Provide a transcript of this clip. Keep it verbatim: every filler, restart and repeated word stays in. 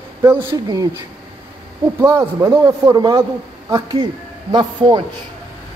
Pelo seguinte, o plasma não é formado aqui na fonte.